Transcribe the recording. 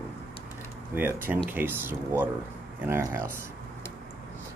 We have 10 cases of water in our house.